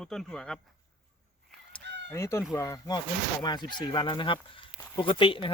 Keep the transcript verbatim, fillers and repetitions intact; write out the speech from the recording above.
ต้นถั่วครับ อันนี้ต้นถั่วงอกขึ้นออกมา สิบสี่ วันแล้วนะครับ ปกตินะครับ